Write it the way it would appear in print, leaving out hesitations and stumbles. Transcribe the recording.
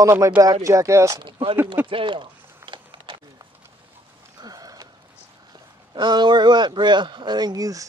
On my back, jackass. Buddy Mateo. I don't know where he went, Priya. I think he's